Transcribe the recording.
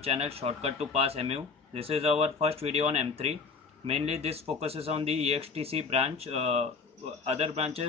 Channel Shortcut to Pass MU. This is our first video on M3. Mainly this focuses on the EXTC branch. Other branches